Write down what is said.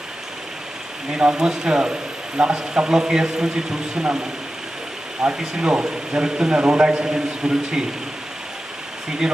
నేను almost last couple of years నుంచి చూస్తున్నాము, ఆర్టీసీలో జరుగుతున్న రోడ్ యాక్సిడెంట్స్ గురించి సీనియర్.